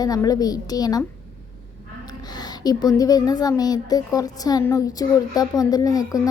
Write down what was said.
നമ്മൾ വെയിറ്റ് ചെയ്യണം. ഈ പൊന്തി വരുന്ന സമയത്ത് കുറച്ച് എണ്ണ ഒഴിച്ച് കൊടുത്താൽ പൊന്തൽ നിൽക്കുന്ന.